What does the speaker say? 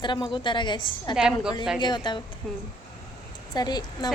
ಥರ ಮಗು ಥರ ಗೈಸ್. ಡ್ಯಾಮ್ಗೆ ಹೋಗ್ತಾ ನಿಮಗೆ ಗೊತ್ತಾಗುತ್ತೆ. ಸರಿ ನಾವು.